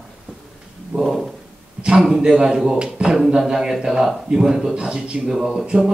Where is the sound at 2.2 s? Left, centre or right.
Centre.